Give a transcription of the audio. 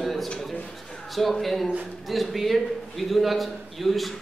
That's better. So in this beer we do not use